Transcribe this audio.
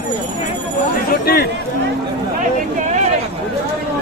66।